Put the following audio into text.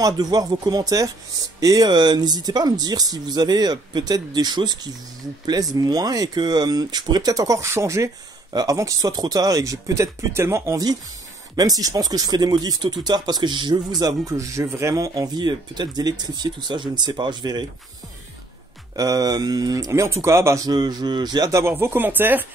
Hâte de voir vos commentaires et n'hésitez pas à me dire si vous avez peut-être des choses qui vous plaisent moins et que je pourrais peut-être encore changer avant qu'il soit trop tard et que j'ai peut-être plus tellement envie. Même si je pense que je ferai des modifs tôt ou tard parce que je vous avoue que j'ai vraiment envie peut-être d'électrifier tout ça, je ne sais pas, je verrai. Mais en tout cas, bah, j'ai hâte d'avoir vos commentaires.